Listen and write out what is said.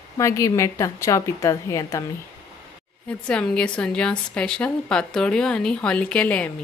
मागीर मेळटा, च्या पिता हें आमी. हेच आमगे संज्या स्पेशल पातोळ्यो आनी हॉल केले आमी.